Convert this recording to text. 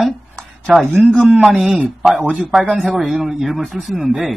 자, 임금만이 오직 빨간색으로 이름을 쓸 수 있는데.